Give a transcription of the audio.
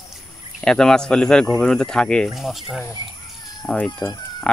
এত মাছ পড়লে ফের ঘোপের মধ্যে থাকে, নষ্ট হয়ে গেছে। ওই তো।